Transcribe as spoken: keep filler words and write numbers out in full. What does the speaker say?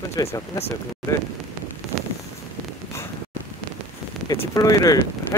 분쯤에 제가 끝냈어요. 근데 deploy를 할